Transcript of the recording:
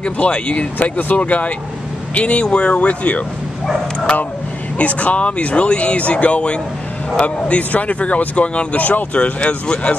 And play. You can take this little guy anywhere with you. He's calm. He's really easygoing. He's trying to figure out what's going on in the shelter. As